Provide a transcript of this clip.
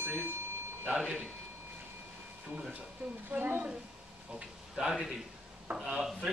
Is targeting. 2 minutes. 2 minutes. Okay, targeting.